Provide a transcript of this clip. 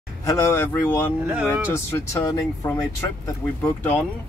Hello everyone. Hello. We're just returning from a trip that we booked on.